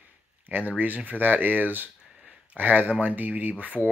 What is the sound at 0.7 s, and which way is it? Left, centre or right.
Speech, right.